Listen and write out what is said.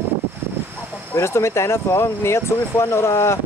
Würdest du mit deiner Erfahrung näher zufahren oder?